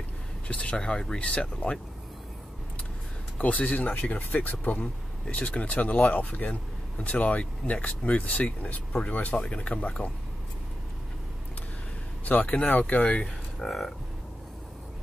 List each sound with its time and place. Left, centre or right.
0.5 s speech: left
3.3 s speech: left
6.5 s speech: left
12.3 s speech: left
13.6 s speech: centre